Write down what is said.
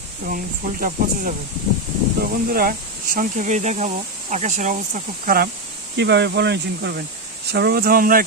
এবং ফুলটা পচে যাবে। তো বন্ধুরা, সংক্ষেপেই দেখাবো, আকাশের অবস্থা খুব খারাপ, কিভাবে পলিনেশন করবেন। সর্বপ্রথম আমরা